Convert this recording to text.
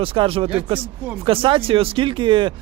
Оскаржувати в касації, оскільки.